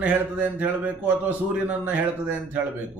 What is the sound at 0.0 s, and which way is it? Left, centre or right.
A man's voice, right.